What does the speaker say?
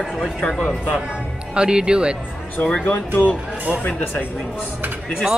White charcoal on top. How do you do it? So we're going to open the side wings. This is